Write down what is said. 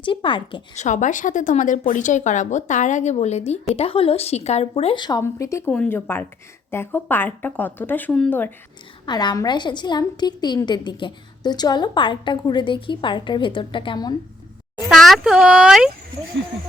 পার্কে। সবার সাথে তোমাদের পরিচয় করাবো, তার আগে বলে দিই, এটা হলো শিকারপুরের সম্প্রীতি কুঞ্জ পার্ক। দেখো পার্কটা কতটা সুন্দর। আর আমরা এসেছিলাম ঠিক 3টের দিকে। তো চলো পার্কটা ঘুরে দেখি, পার্কটার ভেতরটা কেমন। তাথই।